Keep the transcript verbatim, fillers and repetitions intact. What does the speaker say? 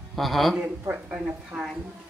Uh-huh. And then put on a pan.